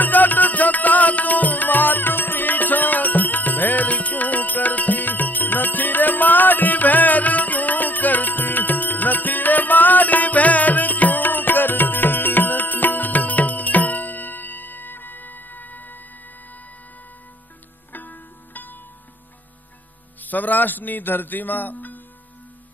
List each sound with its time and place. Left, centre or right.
0.0 s music: left
17.9 s music: left
20.2 s speech: left